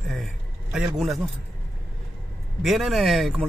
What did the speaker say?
Hay algunas, ¿no? Vienen, como